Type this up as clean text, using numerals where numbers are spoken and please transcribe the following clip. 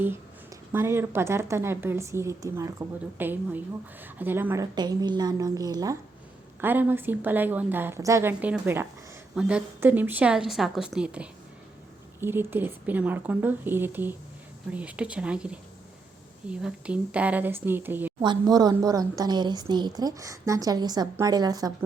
ಮನೇಲಿರೋ ಪದಾರ್ಥನ ಬಳಸಿ ಈ ರೀತಿ ಮಾಡ್ಕೋಬೋದು. ಟೈಮು ಅಯ್ಯೋ ಅದೆಲ್ಲ ಮಾಡೋಕ್ಕೆ ಟೈಮ್ ಇಲ್ಲ ಅನ್ನೋಂಗೆ ಇಲ್ಲ. ಆರಾಮಾಗಿ ಸಿಂಪಲಾಗಿ ಒಂದು ಅರ್ಧ ಗಂಟೆನೂ ಬೇಡ, ಒಂದು 10 ನಿಮಿಷ ಆದರೆ ಸಾಕು ಸ್ನೇಹಿತರೆ. ಈ ರೀತಿ ರೆಸಿಪಿನ ಮಾಡಿಕೊಂಡು ಈ ರೀತಿ ನೋಡಿ ಎಷ್ಟು ಚೆನ್ನಾಗಿದೆ. ಇವಾಗ ತಿಂತಾ ಇರೋದೆ ಸ್ನೇಹಿತರೆ. One more one more ಅಂತಾನೆ ಇರಿ ಸ್ನೇಹಿತರೆ. ನಾನು ಚಾನಲ್ಗೆ ಸಬ್ ಮಾಡಿಲ್ಲ, ಸಬ್.